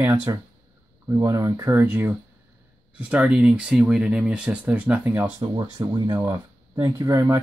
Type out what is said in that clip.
Cancer, we want to encourage you to start eating seaweed and Immusist. There's nothing else that works that we know of. Thank you very much.